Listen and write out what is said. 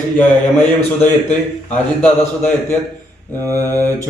MIM सुद्धा येते, अजितदादासुद्धा येतात.